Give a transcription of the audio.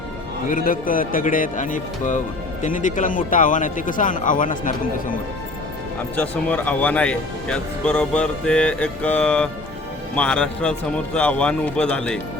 विरोधक तगडे आहेत आणि त्यांनी देखील मोठं आव्हान आहे. ते कसं आव्हान असणार तुमच्यासमोर? आमच्यासमोर आव्हान आहे, त्याचबरोबर ते एक महाराष्ट्रासमोरचं आव्हान उभं झालं आहे.